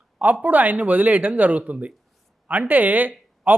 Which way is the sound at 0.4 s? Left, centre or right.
Right.